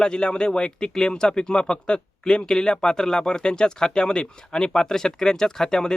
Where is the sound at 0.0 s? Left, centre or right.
Left.